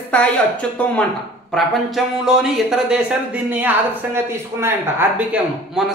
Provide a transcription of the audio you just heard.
స్థాయి అత్యుత్తమం అంట. ప్రపంచంలోని ఇతర దేశాలు దీన్ని ఆదర్శంగా తీసుకున్నాయంట ఆర్బీకేలను. మొన్న.